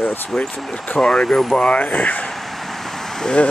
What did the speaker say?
Let's wait for this car to go by. Yeah.